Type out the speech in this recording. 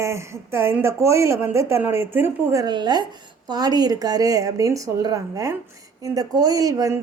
இந்த கோயிலை வந்து தன்னுடைய திருப்புகழில் பாடியிருக்காரு அப்படின்னு சொல்கிறாங்க. இந்த கோயில்.